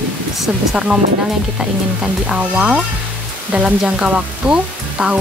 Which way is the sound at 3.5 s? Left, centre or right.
Right.